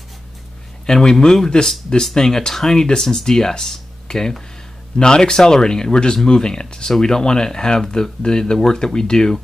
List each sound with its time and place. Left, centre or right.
0.8 s speech: centre